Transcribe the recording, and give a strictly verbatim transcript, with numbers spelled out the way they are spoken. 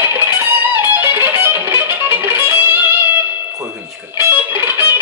こういうふうに弾く。